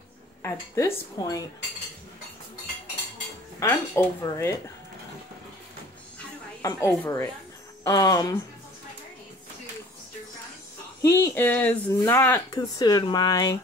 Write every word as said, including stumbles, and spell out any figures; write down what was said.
At this point, I'm over it. I'm over it. Um, he is not considered my